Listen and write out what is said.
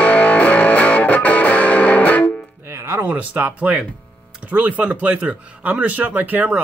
Man, I don't want to stop playing. It's really fun to play through. I'm going to shut my camera